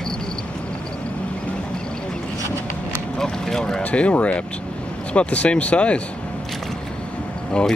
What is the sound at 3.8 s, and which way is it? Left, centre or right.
Speech, left.